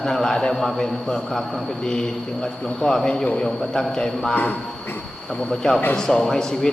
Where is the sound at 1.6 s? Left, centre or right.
Centre.